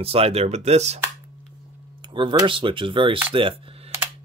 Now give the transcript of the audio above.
Inside there, but this reverse switch is very stiff.